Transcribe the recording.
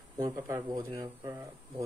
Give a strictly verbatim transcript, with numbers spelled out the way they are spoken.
মোৰ পাপাৰ বহুত দিনৰ পৰা বহুত।